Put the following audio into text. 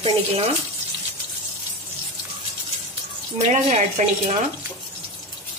பண்ணிக்கலாம். மிளகு ஆட் பண்ணிக்கலாம்.